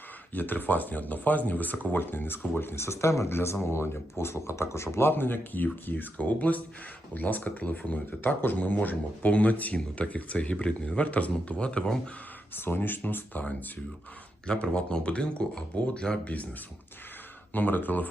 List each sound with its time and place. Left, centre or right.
0.3 s speech: left
2.8 s speech: left
3.2 s speech: left
12.5 s speech: left
14.4 s speech: centre
17.5 s speech: left